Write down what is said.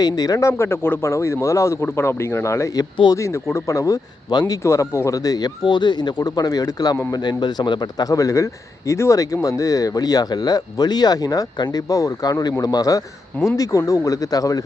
இந்த இரண்டாம் கட்ட கொடுப்பனவு, இது முதலாவது கொடுப்பனவு அப்படிங்கிறனால எப்போது இந்த கொடுப்பனவு வங்கிக்கு வரப்போகிறது, எப்போது இந்த கொடுப்பனவை எடுக்கலாம் என்பது சம்மந்தப்பட்ட தகவல்கள் இதுவரைக்கும் வந்து வெளியாகல. வெளியாகினா கண்டிப்பாக ஒரு காணொலி மூலமாக முந்திக் கொண்டு உங்களுக்கு தகவல்கள்.